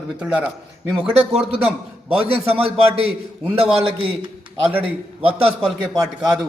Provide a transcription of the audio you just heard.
మిత్రులారా, మేము ఒకటే కోరుతున్నాం, బహుజన్ సమాజ్ పార్టీ ఉన్న వాళ్ళకి ఆల్రెడీ వత్తాసు పలికే పార్టీ కాదు.